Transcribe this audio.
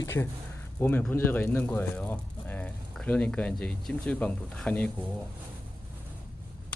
이렇게 몸에 문제가 있는 거예요. 예, 그러니까 이제 이 찜질방도 다니고.